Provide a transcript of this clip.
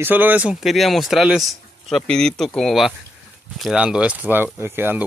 Y solo eso, quería mostrarles rapidito cómo va quedando esto, va quedando.